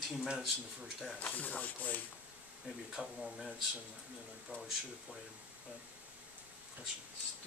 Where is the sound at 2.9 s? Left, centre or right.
Centre.